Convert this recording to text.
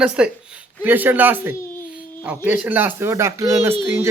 नसतंय, पेशंटला असते. अहो, पेशंटला असते हो, डॉक्टरला नसते.